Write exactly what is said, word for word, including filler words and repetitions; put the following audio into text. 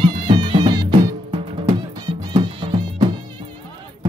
(no speech)